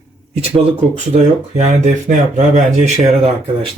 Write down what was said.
Hiç balık kokusu da yok. Yani defne yaprağı bence işe yaradı arkadaşlar.